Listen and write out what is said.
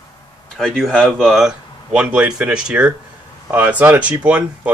I do have one blade finished here. It's not a cheap one, but